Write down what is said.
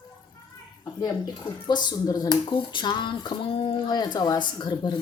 आपली आमटी खूपच सुंदर झाली, खूप छान खमंग याचा वास घरभर.